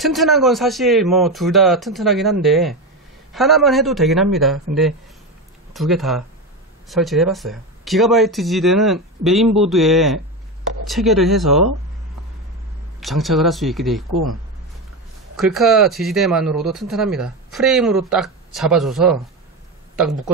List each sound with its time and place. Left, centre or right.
0.0 s speech: centre
13.0 s speech: centre
15.3 s speech: centre